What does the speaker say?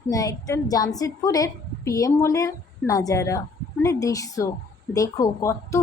এটা জামশেদপুরের পিএম মলের নাজারা, মানে দৃশ্য। দেখো কত।